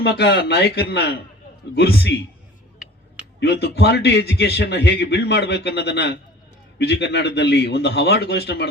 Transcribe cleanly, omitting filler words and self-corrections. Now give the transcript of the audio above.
ನಾಯಕರನ್ನ ಗುರುತಿಸಿ ಇವತ್ತು ಕ್ವಾಲಿಟಿ ಎಜುಕೇಶನ್ ಹೇಗೆ ಬಿಲ್ಡ್ ಮಾಡ್ಬೇಕು ಅನ್ನೋದನ್ನ ವಿಜಯ ಕರ್ನಾಟಕದಲ್ಲಿ ಒಂದು ಅವಾರ್ಡ್ ಘೋಷಣೆ.